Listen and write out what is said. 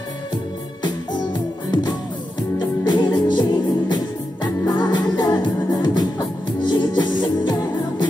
The Billie Jean is not my love. She's just a girl.